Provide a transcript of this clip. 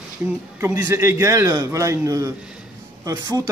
Comme disait Hegel, voilà un faux.